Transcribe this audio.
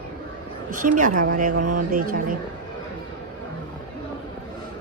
ရှင်းပြထားပါတယ်အကုန်လုံးသေချာလေး။